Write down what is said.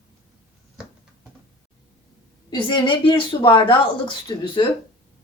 Üzerine 1 su bardağı ılık sütümüzü,